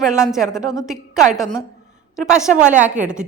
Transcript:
വെള്ളം ചേർത്തിട്ട് ഒന്ന് തിക്കായിട്ടൊന്ന് ഒരു പശ പോലെ ആക്കി എടുത്തിട്ട്.